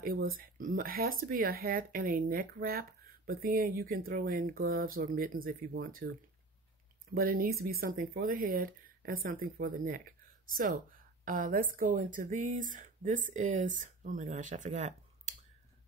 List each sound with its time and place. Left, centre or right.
0.0 s speech: right
7.2 s speech: right